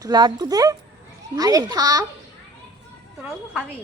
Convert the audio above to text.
লাড্ডু দে। আরে থাক, তোরাও তো খাবি।